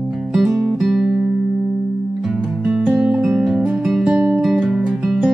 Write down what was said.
(no speech)